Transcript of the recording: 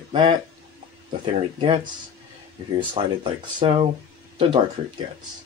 That, the thinner it gets. If you slide it like so, the darker it gets.